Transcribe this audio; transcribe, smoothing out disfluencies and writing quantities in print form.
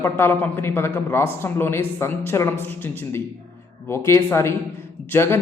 పట్టాల పంపిణీ పథకం రాష్ట్రంలోనే సంచలనం సృష్టించింది. ఒకేసారి జగన్.